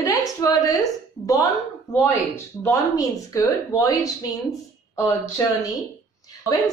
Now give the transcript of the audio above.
The next word is bon voyage. Bon means good, voyage means a journey. When